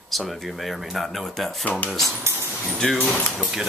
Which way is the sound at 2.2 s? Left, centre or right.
Right.